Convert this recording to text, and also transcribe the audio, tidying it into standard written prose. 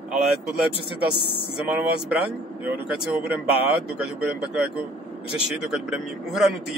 Ale tohle je přesně ta Zemanova zbraň, jo, dokud se ho budeme bát, dokud ho budeme takhle jako řešit, dokud budeme mít uhranutý.